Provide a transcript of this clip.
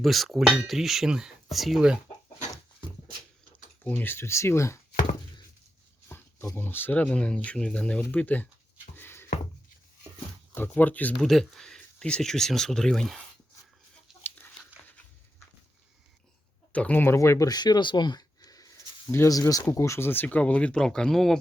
Без сколів, тріщин, ціле. Повністю ціле. Так воно зсередини, нічого ніде не відбите. Так, вартість буде 1700 гривень. Так, номер Viber ще раз вам. Для зв'язку, кого що зацікавило, відправка нова.